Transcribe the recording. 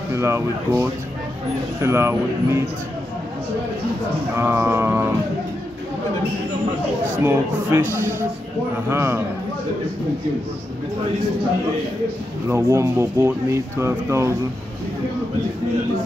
Pillar with goat, pillar with meat, smoked fish, Luwombo goat meat, 12,000.